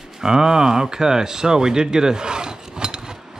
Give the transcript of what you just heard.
Ah, okay. So we did get a